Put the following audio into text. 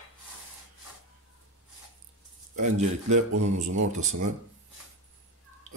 Öncelikle unumuzun ortasını